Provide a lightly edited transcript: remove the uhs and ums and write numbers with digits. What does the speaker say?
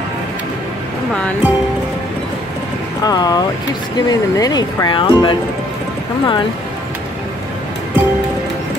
Come on. Oh, it keeps giving me the mini crown, but come on.